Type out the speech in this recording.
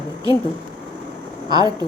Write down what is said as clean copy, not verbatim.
কিন্তু আর একটু।